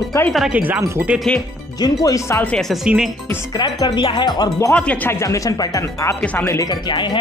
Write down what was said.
कई तरह के एग्जाम्स होते थे जिनको इस साल से एसएससी ने स्क्रैप कर दिया है और बहुत ही अच्छा एग्जामिनेशन पैटर्न आपके सामने लेकर के आए हैं।